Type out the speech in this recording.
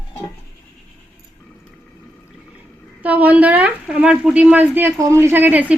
তো বন্ধুরা, আমার পুঁটি মাছ দিয়ে কমলি শাকের রেসিপি।